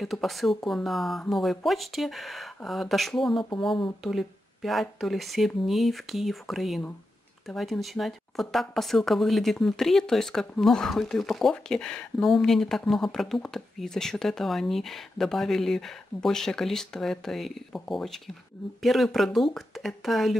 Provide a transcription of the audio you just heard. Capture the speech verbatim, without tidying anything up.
Эту посылку на новой почте. Дошло оно, по-моему, то ли пять, то ли семь дней в Киев, Украину. Давайте начинать. Вот так посылка выглядит внутри, то есть как много в этой упаковке, но у меня не так много продуктов, и за счет этого они добавили большее количество этой упаковочки. Первый продукт — это